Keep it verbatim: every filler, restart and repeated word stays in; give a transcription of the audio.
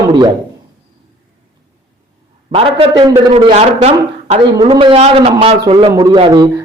முடியாது. பரக்கத் என்பதனுடைய அர்த்தம் அதை முழுமையாக நம்மால் சொல்ல முடியாது.